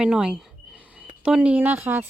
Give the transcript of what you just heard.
หน่อย ต้นนี้นะคะ